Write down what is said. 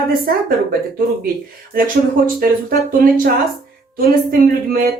Себе робити, то робіть. Але якщо ви хочете результат, то не час, то не з тими людьми.